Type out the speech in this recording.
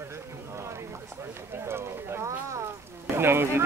احنا موجودين.